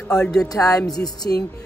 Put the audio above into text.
All the time, this thing.